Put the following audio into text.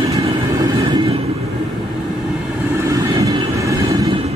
(no speech)